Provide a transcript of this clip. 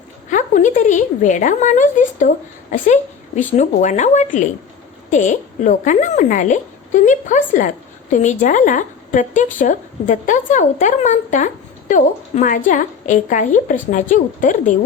हा कुणीतरी वेडा माणूस दिसतो असे विष्णुबुवांना वाटले. ते लोकांना म्हणाले, तुम्ही फसलात. तुम्ही ज्याला प्रत्यक्ष दत्ताचा अवतार मानता तो माझ्या एकाही प्रश्नाचे उत्तर देऊ.